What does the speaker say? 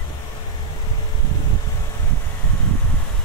(no speech)